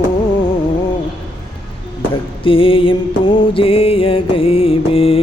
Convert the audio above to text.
ಭಕ್ತಿಯಂ ಪೂಜೆಯ ಗೈವೆ.